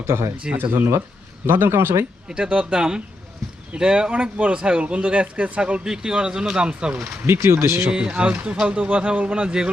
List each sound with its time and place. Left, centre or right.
0.5 s speech: right
1.5 s speech: right
2.3 s speech: right
6.7 s speech: right
7.3 s speech: right
8.2 s speech: right